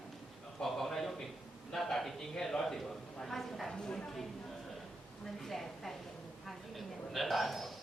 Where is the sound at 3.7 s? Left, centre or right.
Centre.